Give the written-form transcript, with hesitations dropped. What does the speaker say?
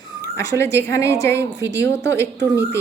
আসলে যেখানেই যাই ভিডিও তো একটু নিতে।